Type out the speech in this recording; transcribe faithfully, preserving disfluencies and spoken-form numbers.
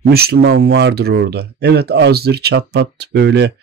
Müslüman vardır orada. Evet azdır, çatpat böyle.